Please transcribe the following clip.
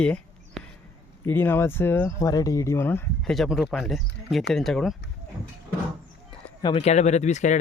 ED नावाचं variety, ED म्हणून त्याचे आपण रोप आणले, घेतले त्यांच्याकडून. आपण कॅरेट भरत 20 कॅरेट.